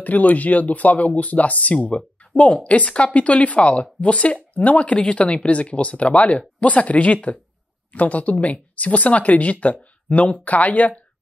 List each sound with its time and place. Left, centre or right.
0.0 s speech: left